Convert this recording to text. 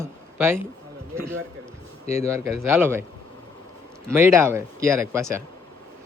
ભાઈ, જય દ્વારકા. ચાલો ભાઈ, મળ્યા આવે ક્યારેક પાછા.